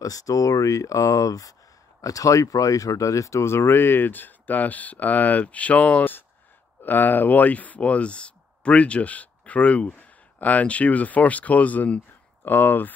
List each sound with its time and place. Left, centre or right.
0.6 s speech: left
2.2 s speech: left
6.8 s speech: left